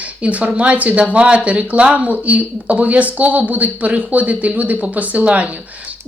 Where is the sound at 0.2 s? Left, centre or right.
Right.